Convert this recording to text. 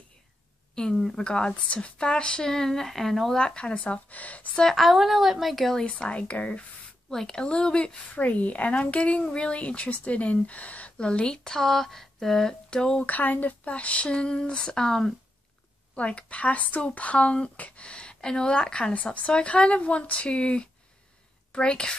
in regards to fashion and all that kind of stuff. So I want to let my girly side go like a little bit free, and I'm getting really interested in Lolita, the doll kind of fashions, like pastel punk and all that kind of stuff. So I kind of want to break